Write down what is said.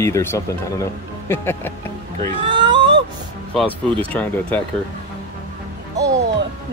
Or something, I don't know. Crazy. Fa's food is trying to attack her. Oh.